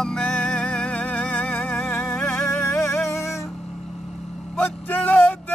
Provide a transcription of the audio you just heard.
میں۔ بچڑے۔